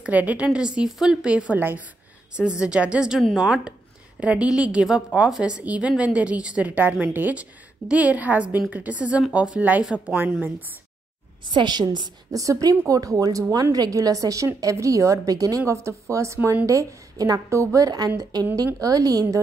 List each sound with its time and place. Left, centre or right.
0.0 s a woman's voice: centre
2.3 s a woman's voice: centre
11.5 s a woman's voice: right
12.3 s a woman's voice: right